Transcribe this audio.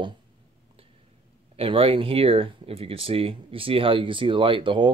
And right in here, if you can see, you see how you can see the light, the hole?